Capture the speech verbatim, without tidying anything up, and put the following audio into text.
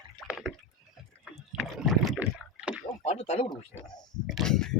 பாட்டு தண்ணி விட்டு.